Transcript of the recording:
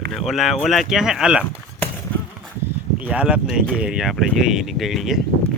અને ઓલા ઓલા ક્યાં હે? આલાપ. એ આલાપને જે એરિયા આપણે જોઈએ એની ગણી હે.